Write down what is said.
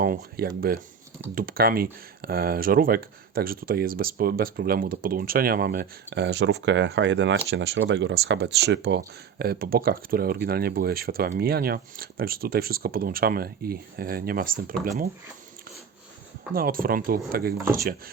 Jakby dupkami żarówek, także tutaj jest bez problemu do podłączenia. Mamy żarówkę H11 na środek oraz HB3 po bokach, które oryginalnie były światłami mijania. Także tutaj wszystko podłączamy i nie ma z tym problemu. No od frontu, tak jak widzicie,